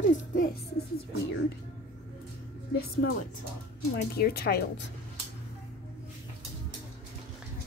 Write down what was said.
What is this? This is weird. Let's smell it, my dear child.